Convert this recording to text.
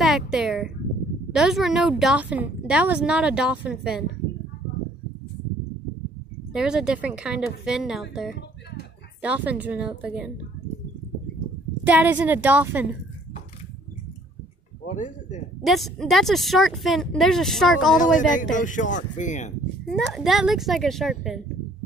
Back there. Those were no dolphin. That was not a dolphin fin. There's a different kind of fin out there. Dolphins went up again. That isn't a dolphin. What is it then? That's a shark fin. There's a shark all the way back there. No shark fin. No, that looks like a shark fin.